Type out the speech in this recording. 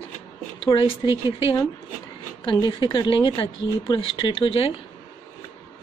थोड़ा इस तरीके से हम कंघे से कर लेंगे ताकि ये पूरा स्ट्रेट हो जाए।